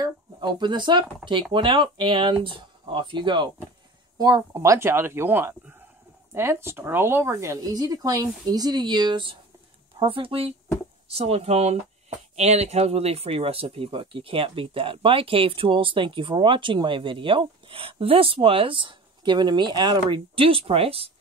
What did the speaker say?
Open this up, take one out, and off you go. Or a bunch out if you want. And start all over again. Easy to clean, easy to use, perfectly silicone, and it comes with a free recipe book. You can't beat that. By Cavetoolls, thank you for watching my video. This was given to me at a reduced price.